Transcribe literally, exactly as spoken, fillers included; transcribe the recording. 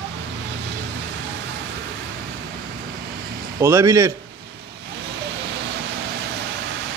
Olabilir.